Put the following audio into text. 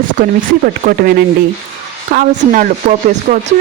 వేసుకొని మిక్సీ పట్టుకోవటమేనండి. కావలసిన వాళ్ళు పోపు వేసుకోవచ్చు.